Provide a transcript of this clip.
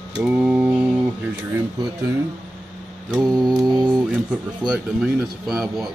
Oh, here's your input tune. Oh, input reflect. I mean, it's a 5-watt.